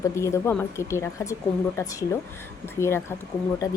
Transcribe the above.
দিয়ে দেবো আমার কেটে রাখা যে কুমড়োটা ছিল, ধুয়ে রাখা, তো কুমড়োটা।